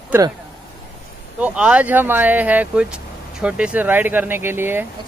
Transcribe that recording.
तो आज हम आए हैं कुछ छोटे से राइड करने के लिए।